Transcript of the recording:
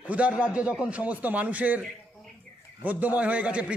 ক্ষুধার রাজ্য যখন সমস্ত মানুষের গদ্যময় হয়ে গেছে।